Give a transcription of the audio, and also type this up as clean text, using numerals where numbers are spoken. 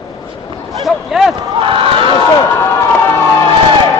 Go, yes! Yes, sir.